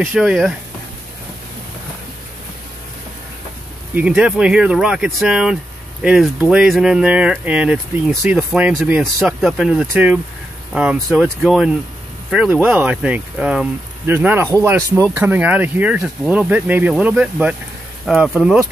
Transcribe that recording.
Show you. You can definitely hear the rocket sound. It is blazing in there, and you can see the flames are being sucked up into the tube. So it's going fairly well, I think. There's not a whole lot of smoke coming out of here, just a little bit, maybe a little bit, but for the most